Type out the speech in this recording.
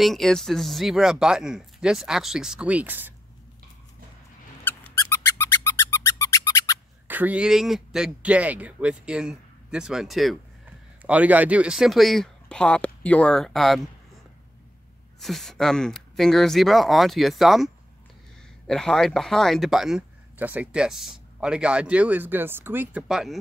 Thing is the zebra button. This actually squeaks, creating the gag within this one too. All you gotta do is simply pop your finger zebra onto your thumb and hide behind the button just like this. All you gotta do is gonna squeak the button.